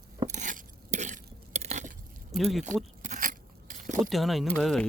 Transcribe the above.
여기 꽃대 하나 있는가요?